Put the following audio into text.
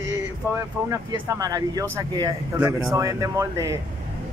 Fue una fiesta maravillosa que organizó Endemol de.